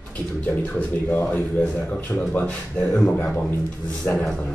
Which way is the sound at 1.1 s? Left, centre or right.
Left.